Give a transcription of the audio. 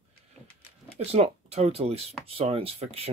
It's not totally science fiction.